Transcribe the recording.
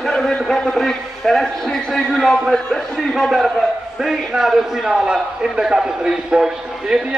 Gerwin van der Brink en FCC Nuland met Wesley van Bergen mee naar de finale in de categorie Boys 14.